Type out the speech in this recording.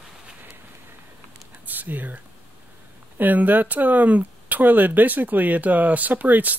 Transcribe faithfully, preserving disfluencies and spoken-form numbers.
Let's see here. And that um, toilet, basically, it uh, separates